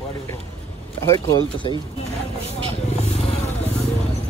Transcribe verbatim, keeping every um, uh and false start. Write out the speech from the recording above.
अबे खोल तो सही।